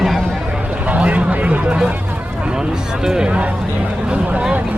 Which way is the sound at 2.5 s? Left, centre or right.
Centre.